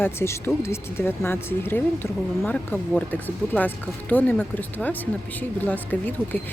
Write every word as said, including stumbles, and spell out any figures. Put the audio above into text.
двадцять штук, двісті дев'ятнадцять гривень, торгова марка Vortex. Будь ласка, хто ними користувався, напишіть, будь ласка, відгуки.